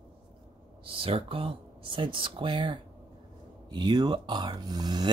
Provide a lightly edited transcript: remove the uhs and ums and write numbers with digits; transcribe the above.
Circle, said Square, you are